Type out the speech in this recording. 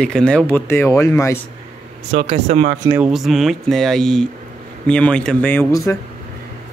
Né? Eu botei óleo, mas só que essa máquina eu uso muito, né? Aí minha mãe também usa.